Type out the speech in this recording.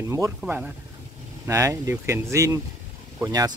Mốt các bạn ạ. Đấy, điều khiển zin của nhà.